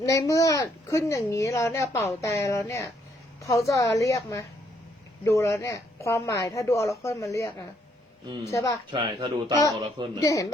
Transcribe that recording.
ในเมื่อขึ้นอย่างนี้แล้วเนี่ยเป่าแต่แล้วเนี่ยเขาจะเรียกไหม ดูแล้วเนี่ย ความหมายถ้าดู oracle มาเรียกนะ ใช่ป่ะ ใช่ ถ้าดูตาม oracle เนี่ยเห็น